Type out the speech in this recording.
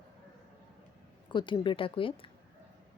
कोथिंबीर टाकूयात.